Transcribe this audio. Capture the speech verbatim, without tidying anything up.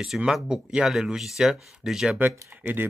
Sur MacBook, il y a les logiciels de jailbreak et de